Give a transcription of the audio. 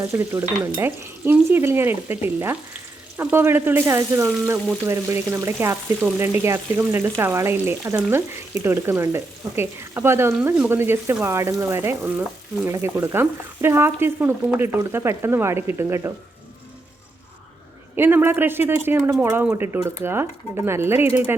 ചതച്ചതിട്ട് കൊടുക്കുന്നുണ്ട്. ഇഞ്ചി ഇതിൽ ഞാൻ എടുത്തിട്ടില്ല. അപ്പോൾ വെളുത്തുള്ളി ചതച്ചതൊന്ന് മൂത്ത് വരുമ്പോഴേക്കും നമ്മുടെ ക്യാപ്സിക്കവും 2 ക്യാപ്സിക്കം 2 സവാള ഇല്ലേ, അതൊന്ന് ഇട്ട് കൊടുക്കുന്നുണ്ട്. ഓക്കെ, അപ്പോൾ അതൊന്ന് നമുക്കൊന്ന് ജസ്റ്റ് വാടുന്ന വരെ ഒന്ന് ഇളക്കി കൊടുക്കാം. ഒരു ഹാഫ് ടീസ്പൂൺ ഉപ്പും കൂടി ഇട്ട് കൊടുത്താൽ പെട്ടെന്ന് വാടി കിട്ടും കേട്ടോ. ഇനി നമ്മൾ ആ ക്രഷ് ചെയ്ത് വെച്ച് നമ്മുടെ മുളക് അങ്ങോട്ട് ഇട്ട് കൊടുക്കുക. എന്നിട്ട് നല്ല രീതിയിൽ തന്നെ.